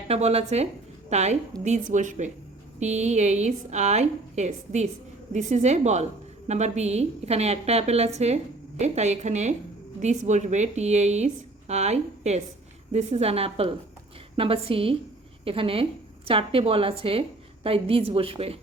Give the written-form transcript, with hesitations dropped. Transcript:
একটা বল আছে, তাই দিস বসবে, THIS, this. This is a ball. Number B, এখানে একটা অ্যাপেল আছে, তাই এখানে দিস বসবে, THIS, this is an apple. Number C, এখানে চারটে বল আছে, তাই দিস বসবে।